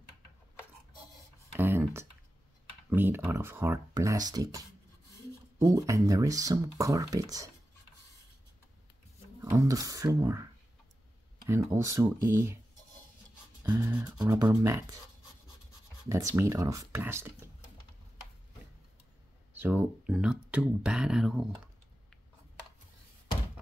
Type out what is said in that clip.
And made out of hard plastic. Ooh, and there is some carpet on the floor. And also a rubber mat that's made out of plastic. So not too bad at all.